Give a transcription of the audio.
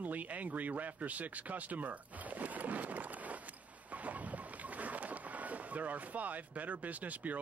Angry Rafter 6 customer. There are 5 Better Business Bureau